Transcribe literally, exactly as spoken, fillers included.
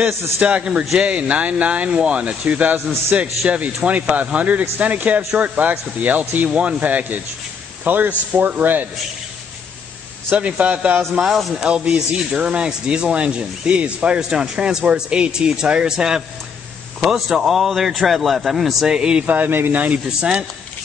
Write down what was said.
This is stock number J nine nine one, a two thousand six Chevy twenty-five hundred extended cab short box with the L T one package. Color is sport red. seventy-five thousand miles and L B Z Duramax diesel engine. These Firestone Transforce A T tires have close to all their tread left. I'm gonna say eighty-five, maybe ninety percent.